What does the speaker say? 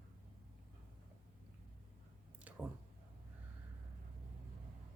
ครับผม